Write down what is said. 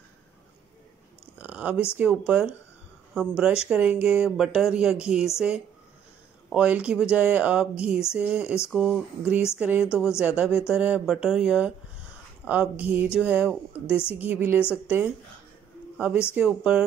अब इसके ऊपर हम ब्रश करेंगे बटर या घी से। ऑयल की बजाय आप घी से इसको ग्रीस करें तो वो ज़्यादा बेहतर है। बटर या आप घी जो है देसी घी भी ले सकते हैं। अब इसके ऊपर।